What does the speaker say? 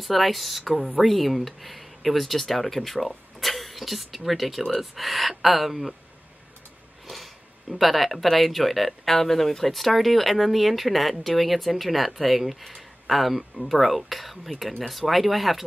That I screamed. It was just out of control. Just ridiculous. But I enjoyed it. And then we played Stardew, and then the internet, doing its internet thing, broke. Oh my goodness, why do I have to